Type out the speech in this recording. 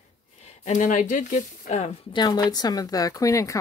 And then I did get download some of the Queen &